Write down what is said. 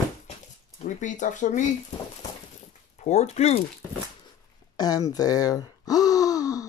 Repeat after me. Poured glue. And there.